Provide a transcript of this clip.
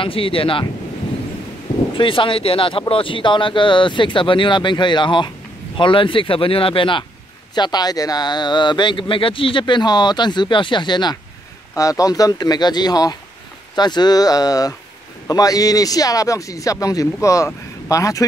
去一点啦，吹上一点啦，差不多去到那个 Sixth Avenue 那边可以了哈，Holland Sixth Avenue 那边啦，下大一点啦，每个机这边哈，暂时不要下先啦，啊，东森每个机哈，暂时什么一你下了不用紧，下不用紧，不过把它吹。